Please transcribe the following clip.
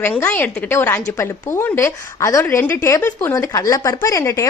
வெங்காயம் எடுத்துக்கிட்டு ஒரு 5 பல்லு பூண்டு, அதோட 2 டேபிள் ஸ்பூன் வந்து கடலைப்பருப்பு, 2 டேபிள்